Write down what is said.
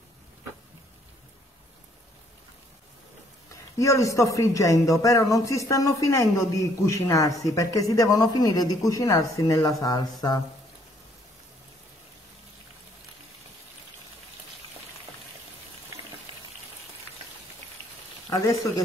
Io li sto friggendo, però non si stanno finendo di cucinarsi perché si devono finire di cucinarsi nella salsa. Adesso che